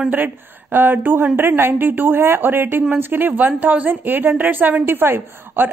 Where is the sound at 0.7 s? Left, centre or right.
Right.